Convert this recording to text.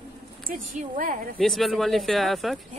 تتجي واعرة. بالنسبة للوان اللي فيها عافاك.